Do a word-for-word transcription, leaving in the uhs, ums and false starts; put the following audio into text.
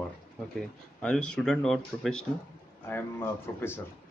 Okay. Are you student or professional? I am a professor.